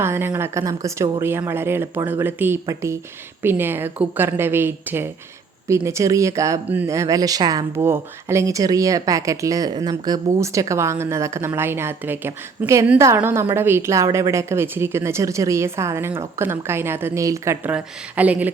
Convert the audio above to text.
സാധനങ്ങളൊക്കെ നമുക്ക് സ്റ്റോർ ചെയ്യാൻ വളരെ എളുപ്പമാണ്. അതുപോലെ തീപ്പെട്ടി, പിന്നെ കുക്കറിന്റെ വെയിറ്റ്, പിന്നെ ചെറിയ വല്ല ഷാമ്പുവോ അല്ലെങ്കിൽ ചെറിയ പാക്കറ്റിൽ നമുക്ക് ബൂസ്റ്റൊക്കെ വാങ്ങുന്നതൊക്കെ നമ്മൾ അതിനകത്ത് വെക്കാം. നമുക്ക് എന്താണോ നമ്മുടെ വീട്ടിൽ അവിടെ ഇവിടെയൊക്കെ വെച്ചിരിക്കുന്ന ചെറിയ ചെറിയ സാധനങ്ങളൊക്കെ നമുക്ക് അതിനകത്ത് നെയിൽ കട്ടർ അല്ലെങ്കിൽ.